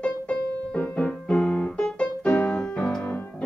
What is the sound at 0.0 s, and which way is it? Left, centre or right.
Piano, left.